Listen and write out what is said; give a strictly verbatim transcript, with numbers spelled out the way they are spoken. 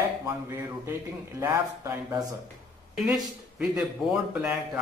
One-way rotating elapsed time bezel. Finished with a bold black.